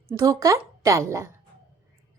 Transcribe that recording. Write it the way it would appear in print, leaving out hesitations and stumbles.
ধোকার ডালনা।